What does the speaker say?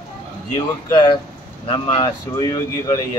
ಜೀವಕ್ಕೆ ನಮ್ಮ ಶಿವಯೋಗಿಗಳ.